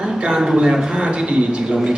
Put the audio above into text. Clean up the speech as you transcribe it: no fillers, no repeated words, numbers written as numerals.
การดูแลผ้าที่ดีจริงเรามี